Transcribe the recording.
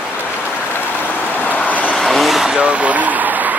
Amudu Jawa Gori.